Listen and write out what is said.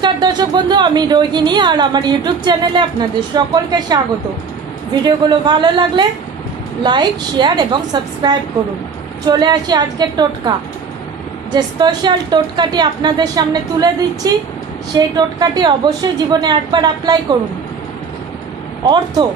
নমস্কার দর্শক বন্ধু, আমি রোহিণী আর আমার ইউটিউব চ্যানেলে আপনাদের সকলকে স্বাগত। ভিডিওগুলো ভালো লাগলে লাইক, শেয়ার এবং সাবস্ক্রাইব করুন। চলে আসি আজকের টোটকা। যে স্পেশাল টোটকাটি আপনাদের সামনে তুলে দিচ্ছি, সেই টোটকাটি অবশ্যই জীবনে একবার অ্যাপ্লাই করুন। অর্থ।